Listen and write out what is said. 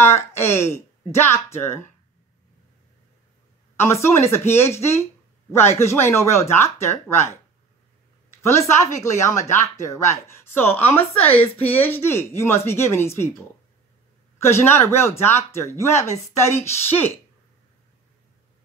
Are a doctor. I'm assuming it's a PhD, right? Because you ain't no real doctor, right? Philosophically, I'm a doctor, right? So I'm going to say it's PhD you must be giving these people. Because you're not a real doctor. You haven't studied shit.